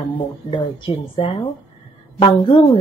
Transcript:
Một đời truyền giáo bằng gương.